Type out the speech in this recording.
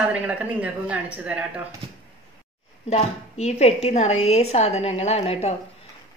സാധനങ്ങളൊക്കെ നിങ്ങൾക്കും കാണിച്ചു തരാം കേട്ടോ. ഇതാ ഈ പെട്ടി നിറയെ സാധനങ്ങളാണ് കേട്ടോ.